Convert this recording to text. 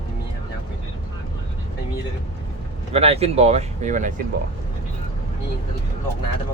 ไม่มีครับยางปิด ไม่มีเลย วันไหนขึ้นบ่อไหมมีวันไหนขึ้นบ่อ มีหลอกนาแต่